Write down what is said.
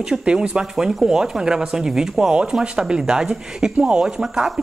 Ter um smartphone com ótima gravação de vídeo, com uma ótima estabilidade e com uma ótima captação.